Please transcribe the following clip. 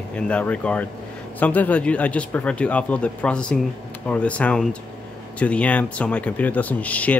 In that regard. Sometimes I just prefer to upload the processing or the sound to the amp so my computer doesn't shit.